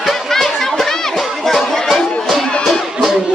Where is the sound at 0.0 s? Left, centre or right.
Centre.